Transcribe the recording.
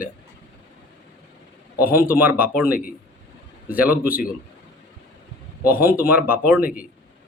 অসম তোমাৰ বাপৰ নেকি? জেলত গুচি গ'ল। অসম তোমাৰ বাপৰ নেকি?